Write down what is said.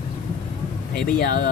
Thì bây giờ.